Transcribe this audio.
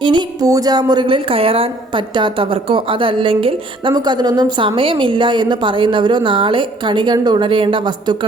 ഇനി പൂജാമുറികളിൽ കയറാൻ പറ്റാത്തവർക്കോ അതല്ലെങ്കിൽ നമുക്കതിനൊന്നും സമയമില്ല എന്ന് പറയുന്നവരോ നാളെ കണി കണ്ടുണരേണ്ട വസ്തുക്കൾ.